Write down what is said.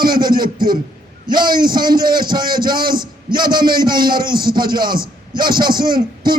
Edecektir. Ya insanca yaşayacağız ya da meydanları ısıtacağız. Yaşasın Türk.